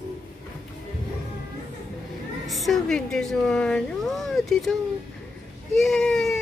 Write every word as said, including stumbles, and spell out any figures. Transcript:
So big this one. Oh, dito. Yay!